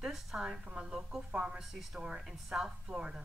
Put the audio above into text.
This time from a local pharmacy store in South Florida.